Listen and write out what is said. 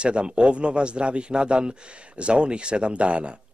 7 ovnova zdravih na dan za onih 7 dana.